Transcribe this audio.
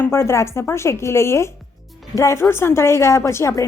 પર દ્રાક્ષને પણ શેકી લઈએ. ડ્રાયફ્રૂટ સંતળાઈ ગયા પછી આપણે